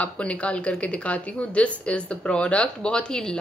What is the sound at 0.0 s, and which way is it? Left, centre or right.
Speech, left.